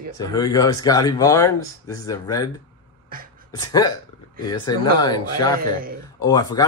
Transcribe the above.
So here we go, Scottie Barnes. This is a red PSA 9, shocker. Oh, I forgot.